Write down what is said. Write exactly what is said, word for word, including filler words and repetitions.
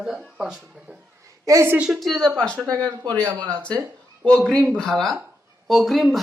হাজার পাঁচশো টাকা। এই ছেষট্টি হাজার পাঁচশো টাকার পরে আমার আছে অগ্রিম ভাড়া। অগ্রিম।